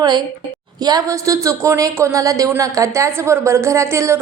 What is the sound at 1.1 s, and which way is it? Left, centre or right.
Speech, right.